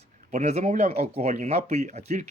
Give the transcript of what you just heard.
Бо не замовляв алкогольні напої, а тільки.